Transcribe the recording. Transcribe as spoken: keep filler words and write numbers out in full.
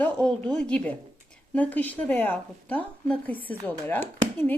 Olduğu gibi nakışlı veyahut da nakışsız olarak yine.